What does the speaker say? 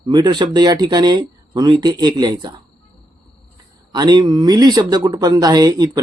Metre शब्द या ठिकाणी आहे, म्हणून इथे एक लिहायचा. आणि मिली शब्द कुठपर्यंत आहे? इथपर्यंत.